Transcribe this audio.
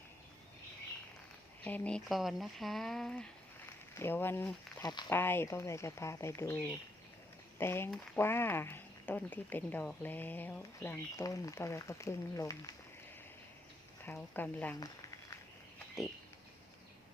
แค่นี้ก่อนนะคะ เดี๋ยววันถัดไปป้าแววจะพาไปดู แตงกวาต้นที่เป็นดอกแล้วหลังต้นป้าแววก็เพิ่งลง เขากำลัง ติด